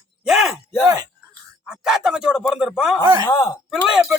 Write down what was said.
ஏன்? அக்கா தங்கச்சியோட பிறந்திருப்பான். பிள்ளைய.